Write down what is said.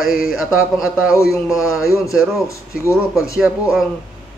Eh, atapang atao yung mga yun, Xerox. Siguro pag siya po ang